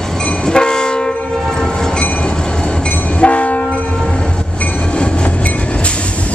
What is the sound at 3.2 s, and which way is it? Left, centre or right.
Train horn, left.